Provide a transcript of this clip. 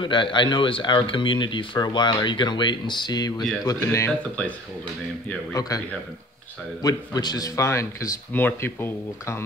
I know is our community for a while. Are you going to wait and see with the name? That's a placeholder name. Yeah, we haven't decided on the final Which is name. fine, because more people will come.